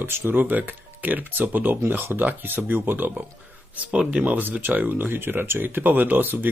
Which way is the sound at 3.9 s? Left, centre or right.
Centre.